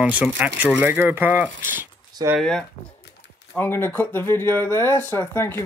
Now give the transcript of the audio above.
On some actual Lego parts. So yeah, I'm going to cut the video there. So thank you.